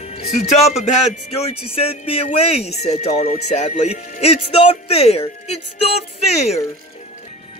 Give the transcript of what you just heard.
Sir Topham Hatt's going to send me away, said Donald sadly. It's not fair! It's not fair!